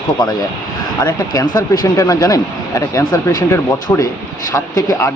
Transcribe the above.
করা যায়। আর একটা ক্যান্সার পেশেন্টের না জানেন, একটা ক্যান্সার পেশেন্টের বছরে 7 থেকে 8।